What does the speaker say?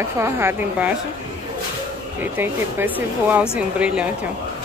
É forrado embaixo. E tem tipo esse voalzinho brilhante, ó.